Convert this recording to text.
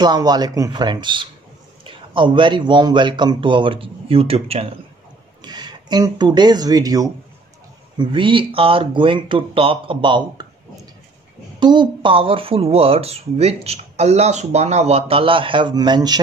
Assalamu alaikum friends, a very warm welcome to our YouTube channel. In today's video, we are going to talk about two powerful words which Allah subhanahu wa ta'ala have mentioned.